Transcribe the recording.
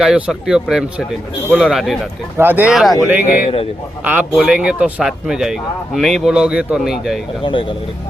आयु शक्ति और प्रेम से देना। बोलो राधे राधे। राधे राधे। आप बोलेंगे तो साथ में जाएगा, नहीं बोलोगे तो नहीं जाएगा।